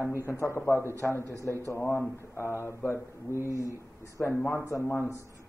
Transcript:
And we can talk about the challenges later on, but we spend months and months.